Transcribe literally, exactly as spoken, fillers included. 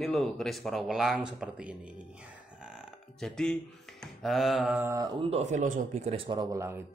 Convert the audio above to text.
Ini loh keris Korowelang seperti ini. Nah, jadi uh, untuk filosofi keris Korowelang.